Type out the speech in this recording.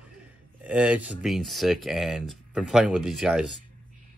It's just being sick and been playing with these guys.